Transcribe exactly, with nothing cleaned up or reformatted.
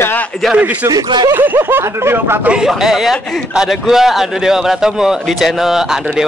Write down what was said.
Jangan di subscribe Andro Dewa Pratomo. Eh ya, ada gua Andro Dewa Pratomo di channel Andro Dewa.